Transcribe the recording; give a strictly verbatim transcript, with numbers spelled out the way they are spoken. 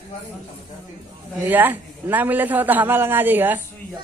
भैया ना मिले तो, तो हमारा लगा जाइए।